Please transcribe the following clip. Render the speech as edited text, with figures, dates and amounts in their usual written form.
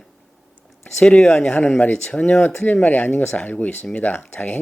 세례요한이 하는 말이 전혀 틀린 말이 아닌 것을 알고 있습니다. 자기.